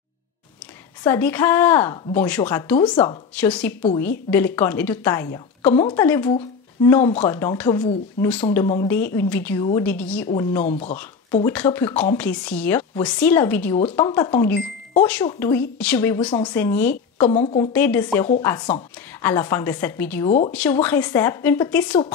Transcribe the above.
สวัสดีค่ะ Bonjour à tous, je suis Pouy de l'école Eduthai. Comment allez-vous? Nombre d'entre vous nous ont demandé une vidéo dédiée aux nombres. Pour votre plus grand plaisir, voici la vidéo tant attendue. Aujourd'hui, je vais vous enseigner comment compter de 0 à 100. À la fin de cette vidéo, je vous réserve une petite surprise.